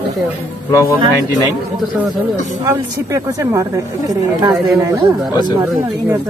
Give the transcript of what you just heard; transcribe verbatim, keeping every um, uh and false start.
लगभग ninety nine. अब छिपेको चाहिँ मर्दैन, के अरे बाँच्दैन होइन? हजुर। यिनीहरू।